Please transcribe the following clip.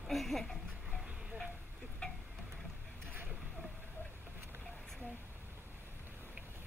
Tre.